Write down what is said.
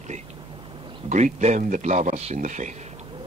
Greet them that love us in the faith.